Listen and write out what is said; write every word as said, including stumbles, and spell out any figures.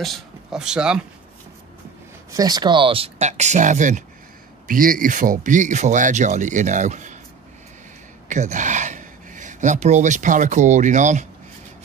Off Sam. Fiskars X seven. Beautiful, beautiful edge on it, you know. Look at that. And I put all this paracording on.